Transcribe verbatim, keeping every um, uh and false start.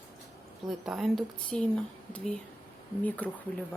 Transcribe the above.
Плита індукційна, дві, мікрохвильова.